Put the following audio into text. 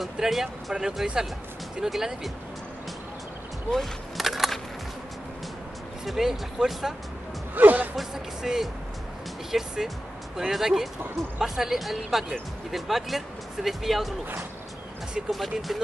Contraria para neutralizarla, sino que la desvía. Voy y se ve la fuerza, toda la fuerza que se ejerce con el ataque pasa al buckler y del buckler se desvía a otro lugar. Así el combatiente no